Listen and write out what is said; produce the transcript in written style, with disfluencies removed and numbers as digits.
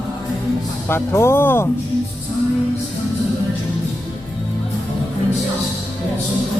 ปัดโท